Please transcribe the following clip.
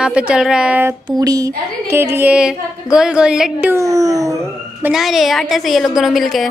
यहाँ पे चल रहा है पूड़ी के लिए गोल गोल लड्डू बना रहे आटा से ये लोग दोनों मिलके।